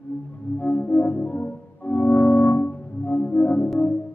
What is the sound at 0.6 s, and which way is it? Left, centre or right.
Music, left.